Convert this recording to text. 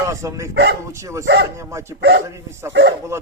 Разу в них не вийшло займати призові місця, хоча була.